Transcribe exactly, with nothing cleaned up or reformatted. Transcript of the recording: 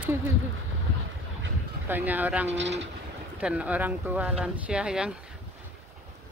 Banyak orang dan orang tua lansia yang.